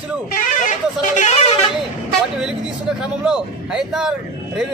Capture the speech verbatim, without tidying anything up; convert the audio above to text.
ప్రభుత్వ స్థలాలు వాటిని వెలికి తీస్తున్న క్రమంలో హైదరాబాద్.